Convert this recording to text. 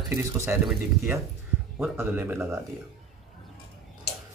फिर इसको शहद में डिप किया और अगले में लगा दिया।